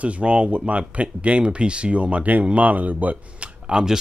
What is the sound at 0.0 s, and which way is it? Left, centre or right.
Speech, right.